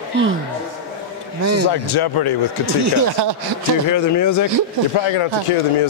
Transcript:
Man. It's like Jeopardy with Katechis. Yeah. Do you hear the music? You're probably gonna have to cue the music.